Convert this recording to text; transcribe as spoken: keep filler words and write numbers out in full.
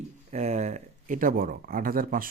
এটা বড়, আট হাজার পাঁচশো।